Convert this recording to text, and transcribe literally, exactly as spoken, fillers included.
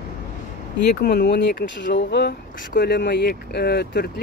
екі мың он екінші жылғы, күш көлемі төрт.